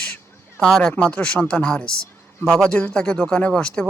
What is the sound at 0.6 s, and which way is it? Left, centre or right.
Speech, centre.